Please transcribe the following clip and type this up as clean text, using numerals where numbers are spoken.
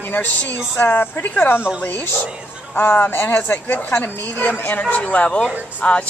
You know, she's pretty good on the leash and has that good kind of medium energy level.